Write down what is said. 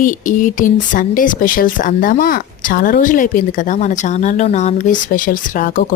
Eat in Sunday specials అందామా? చాలా రోజులు అయిపోయింది కదా మన ఛానల్లో non veg specials రాకోకుండా.